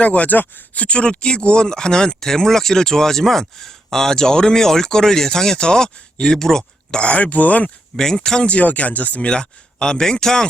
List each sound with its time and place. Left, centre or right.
0.0 s speech: left; by 6.7 s centre
6.9 s speech: left
7.2 s speech: left
7.9 s speech: centre
8.4 s speech: left
9.3 s speech: left